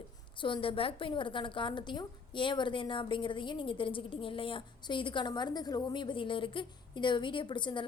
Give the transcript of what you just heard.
So இந்த back pain வரதுக்கான காரணத்தையும் ஏன் வருது என்ன அப்படிங்கிறதையும் நீங்கள் தெரிஞ்சுக்கிட்டீங்க இல்லையா? ஸோ இதுக்கான மருந்துகள் ஹோமியோபதியில் இருக்குது. இந்த வீடியோ பிடிச்சிருந்தா.